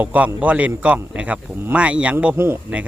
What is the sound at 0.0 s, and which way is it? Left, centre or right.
Speech, right.